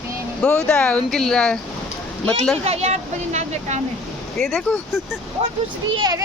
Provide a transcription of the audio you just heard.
बहुत है उनकी मतलब। यार बद्रीनाथ में काम है। ये देखो। वो दूसरी है।